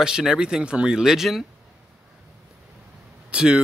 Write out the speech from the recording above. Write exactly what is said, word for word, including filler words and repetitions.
Question everything from religion to